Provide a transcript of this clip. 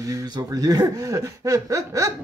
Use over here.